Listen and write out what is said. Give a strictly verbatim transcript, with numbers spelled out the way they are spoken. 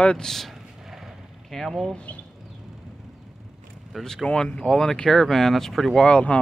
Camels. They're just going all in a caravan. That's pretty wild, huh?